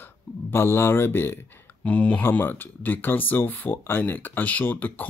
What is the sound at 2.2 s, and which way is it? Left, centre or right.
Speech, left.